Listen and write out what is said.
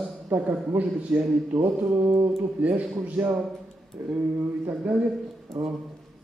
Так как, может быть, я не ту флешку взял и так далее.